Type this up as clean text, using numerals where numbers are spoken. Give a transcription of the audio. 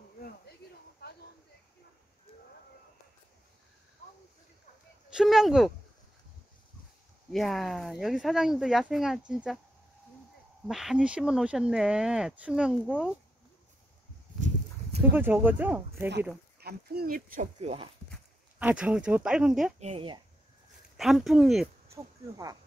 추명국. 이야, 여기 사장님도 야생화 진짜 많이 심어 놓으셨네. 추명국. 그거 저거죠? 백일홍. 단풍잎 촉규화. 아, 저 빨간 게? 예, 예. 단풍잎. 촉규화.